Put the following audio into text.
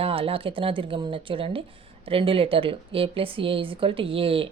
లా కితనా దీర్ఘం ఉన్నది చూడండి, రెండు లెటర్లు. A plus A is equal to A.